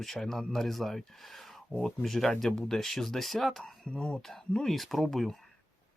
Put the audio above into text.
Нарізають. От, міжряддя буде 60. Ну, от. Ну і спробую.